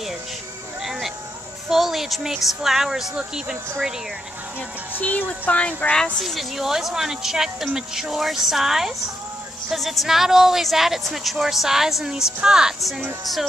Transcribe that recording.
And the foliage makes flowers look even prettier. You know, the key with buying grasses is you always want to check the mature size, because it's not always at its mature size in these pots, and so